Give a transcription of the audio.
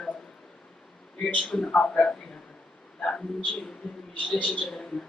నేర్చుకున్న ఆ ప్రక్రియ, దాని నుంచి నేను విశ్లేషించగలిగిన.